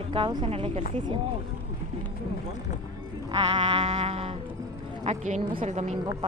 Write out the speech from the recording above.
Caos en el ejercicio. Ah, aquí vinimos el domingo.